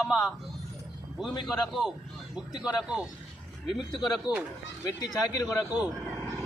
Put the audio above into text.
భూమి కొరకు, భుక్తి కొరకు, విముక్తి కొరకు, వెట్టి చాకిరి కొరకు.